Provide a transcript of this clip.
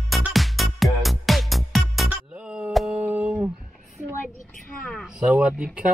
Hello. สวัสดีค่ะ สวัสดีค่ะ.